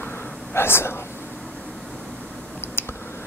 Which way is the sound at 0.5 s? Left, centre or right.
Left.